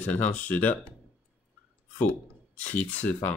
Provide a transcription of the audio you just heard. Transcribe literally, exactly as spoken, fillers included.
乘上十的负七次方。